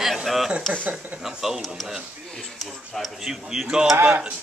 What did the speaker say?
I'm folding now. Just type it in. You call back.